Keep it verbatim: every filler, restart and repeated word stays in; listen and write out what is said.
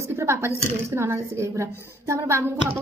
उसके पूरा पापा जैसे गए, उसके नाना जैसे गए पूरा। तो हमारे बाबू को पापा।